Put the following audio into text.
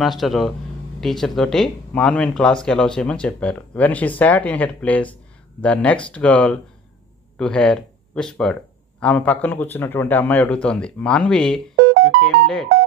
Master teacher తోటి మాన్విని క్లాస్కి allow చేయమని చెప్పారు. When she sat in her place, the next girl to her whispered. ఆమె పక్కన కూర్చున్నటువంటి అమ్మాయి అడుగుతోంది, "Manvi, you came late."